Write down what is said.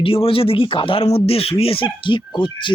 Video করেছে, দেখি কাদার মধ্যে শুয়ে এসে কি করছে।